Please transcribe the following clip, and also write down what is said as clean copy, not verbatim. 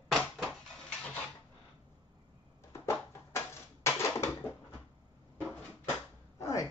All right,